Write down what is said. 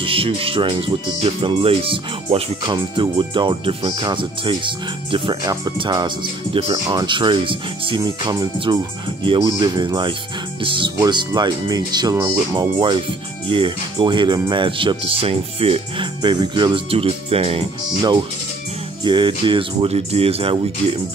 Shoestrings with the different lace. Watch me come through with all different kinds of tastes, different appetizers, different entrees. See me coming through, yeah, we living life. This is what it's like, me chilling with my wife. Yeah, go ahead and match up the same fit. Baby girl, let's do the thing. No, yeah, it is what it is, how we getting.